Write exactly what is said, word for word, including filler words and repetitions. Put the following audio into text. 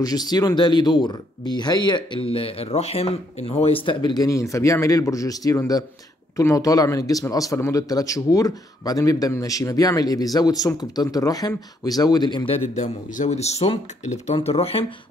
البروجستيرون ده ليه دور، بيهيئ الرحم ان هو يستقبل جنين. فبيعمل إيه البروجستيرون ده؟ طول ما هو طالع من الجسم الأصفر لمدة ثلاث شهور وبعدين بيبدا من المشيمه، بيعمل إيه؟ بيزود سمك بطانه الرحم ويزود الإمداد الدموي، يزود السمك اللي بطانه الرحم.